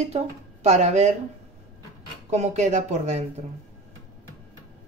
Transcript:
Para ver como queda por dentro.